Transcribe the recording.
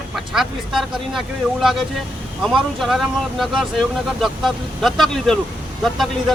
પછાત વિસ્તાર કરી નાખ્યો એવું લાગે છે. અમારું જલારામ નગર, સહયોગનગર દત્તક લીધેલું, દત્તક લીધેલા.